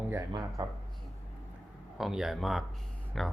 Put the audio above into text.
องใหญ่มากครับ ห้องใหญ่มาก